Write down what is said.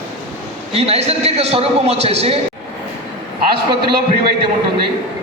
ఈ నైసర్గిక స్వరూపం వచ్చేసి ఆసుపత్రిలో ఫ్రీ వైద్యం ఉంటుంది.